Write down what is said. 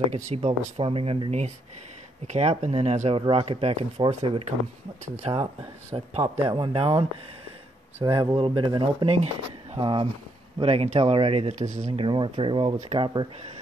I could see bubbles forming underneath the cap, and then as I would rock it back and forth, they would come to the top. So I popped that one down so I have a little bit of an opening. But I can tell already that this isn't going to work very well with the copper.